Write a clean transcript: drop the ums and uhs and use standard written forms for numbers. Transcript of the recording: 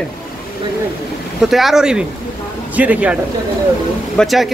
तो तैयार हो रही भी। ये देखिए आर्डर बच्चा।